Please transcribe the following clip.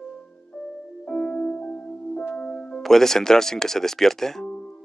¿Puedes entrar sin que se despierte?